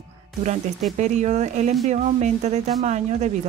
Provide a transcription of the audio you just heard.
Durante este periodo, el embrión aumenta de tamaño debido